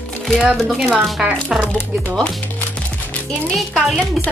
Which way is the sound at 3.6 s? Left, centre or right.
Centre.